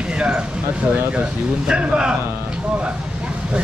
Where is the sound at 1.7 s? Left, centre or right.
Right.